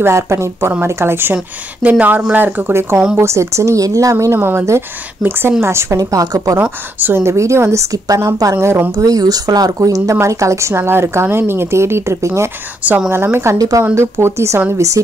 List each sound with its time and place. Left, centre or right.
0.0 s a woman's voice: right
1.8 s speech: right
4.3 s speech: right
5.2 s a woman's voice: centre
5.6 s a woman's voice: right
5.9 s speech: right
6.6 s speech: right
7.2 s speech: right
8.5 s speech: right
8.9 s speech: right
10.2 s speech: right
10.8 s a woman's voice: right
13.6 s speech: right
13.9 s a woman's voice: right